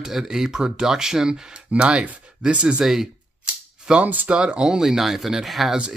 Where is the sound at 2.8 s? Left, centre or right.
Centre.